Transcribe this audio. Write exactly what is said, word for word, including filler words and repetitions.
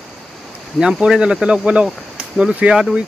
Nyampore dala telok bolok nolu siadu.